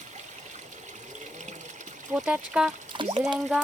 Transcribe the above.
Płoteczka, wzdręga.